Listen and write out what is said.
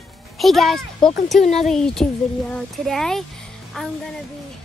Hey guys, welcome to another YouTube video. Today, I'm gonna be